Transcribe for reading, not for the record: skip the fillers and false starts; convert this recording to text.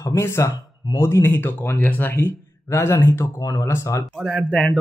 हमेशा मोदी नहीं तो कौन जैसा ही राजा नहीं तो कौन वाला सवाल। और at the end.